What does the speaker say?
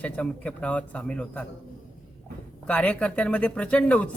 पक्षाच्या मुख्य प्रवाहात सामील होतात. कार्यकर्त्यांमध्ये प्रचंड उत्साह.